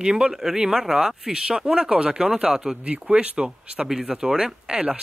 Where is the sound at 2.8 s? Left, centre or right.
Right.